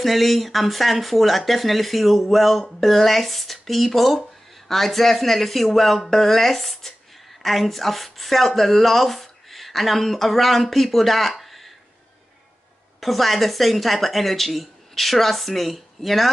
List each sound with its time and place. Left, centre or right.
0.0 s speech: centre
13.0 s speech: centre